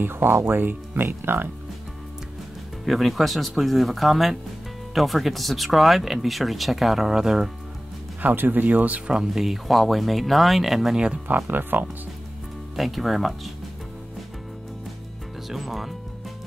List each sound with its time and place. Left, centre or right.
0.0 s speech: right
2.8 s speech: centre
8.2 s speech: right
9.1 s speech: centre
11.2 s speech: right
12.7 s speech: centre
15.5 s speech: centre